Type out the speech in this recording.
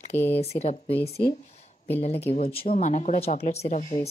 Syrup వేసి పిల్లలకి ఇవ్వచ్చు. మనకు కూడా చాక్లెట్ సిరప్ వేసి.